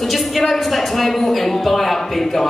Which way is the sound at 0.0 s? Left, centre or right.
Centre.